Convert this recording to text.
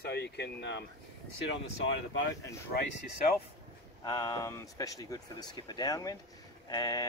So you can sit on the side of the boat and brace yourself, especially good for the skipper downwind.